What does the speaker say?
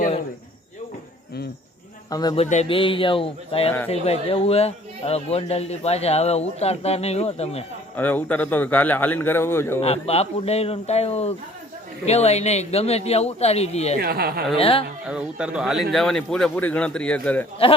અમે બધા બેસી જાવું. કઈ અક્ષયભાઈ કેવું હે? હવે ગોંડલ થી પાછા હવે ઉતારતા નહીં હો તમે. હવે ઉતારે તો કાલે હાલીને ઘરે વયો જાવ. આ બાપુ ડાયરો ને કાંઈ કહેવાય નહીં, ગમે ત્યાં ઉતારી દે. હે? હવે ઉતાર તો હાલીને જવાની પૂરેપૂરી ગણતરી એ કરે.